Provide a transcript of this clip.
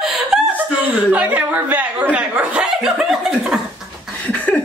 Stupid, yo. Okay, we're back. We're back. We're back.